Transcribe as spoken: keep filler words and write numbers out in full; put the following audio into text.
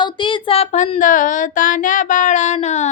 सवतीचा फंद Tanya बाळानं.